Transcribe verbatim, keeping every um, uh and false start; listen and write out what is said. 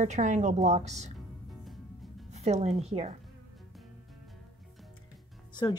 Triangle blocks fill in here. So